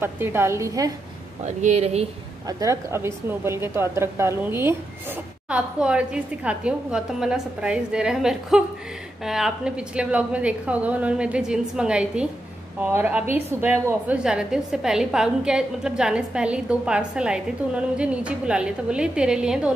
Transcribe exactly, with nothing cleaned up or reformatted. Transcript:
पत्ती डाल ली है और ये रही अदरक। अब इसमें उबल के तो अदरक डालूंगी। आपको और चीज़ दिखाती हूँ, गौतम बना सरप्राइज़ दे रहा है मेरे को। आपने पिछले व्लॉग में देखा होगा, उन्होंने मेरे लिए जीन्स मंगाई थी और अभी सुबह वो ऑफिस जा रहे थे, उससे पहले उनके मतलब जाने से पहले ही दो पार्सल आए थे, तो उन्होंने मुझे नीचे बुला लिया था, बोले तेरे लिए दो।